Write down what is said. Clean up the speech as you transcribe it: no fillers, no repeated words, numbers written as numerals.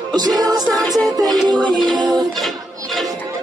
Uz ielas nāciet dejojiet.